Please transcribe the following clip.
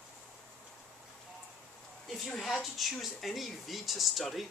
If you had to choose any V to study,